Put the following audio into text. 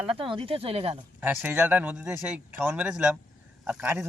জালটা তো নদীতে চলে গেল। হ্যাঁ, সেই জালটা নদীতে সেই খাওয়ান মেরেছিলাম আর কাঠি।